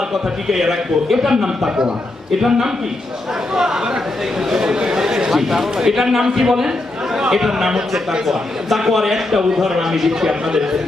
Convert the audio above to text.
কথা টিকাইয়া রাখবো, এটার নাম তাকওয়া। এটার নাম কি? এটার নাম কি বলেন? এটার নাম হচ্ছে তাকওয়া। তাকওয়ার একটা উদাহরণ আমি দিচ্ছি আপনাদের।